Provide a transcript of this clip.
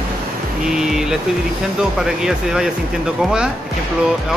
Y la estoy dirigiendo para que ella se vaya sintiendo cómoda. Por ejemplo,